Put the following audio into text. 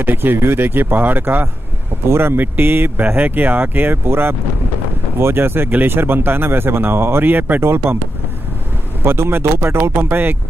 देखिए व्यू देखिए पहाड़ का, पूरा मिट्टी बह के आके पूरा वो जैसे ग्लेशियर बनता है ना वैसे बना हुआ। और ये पेट्रोल पंप, पदुम में 2 पेट्रोल पंप है, एक